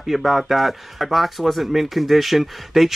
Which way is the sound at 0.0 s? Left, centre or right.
Centre.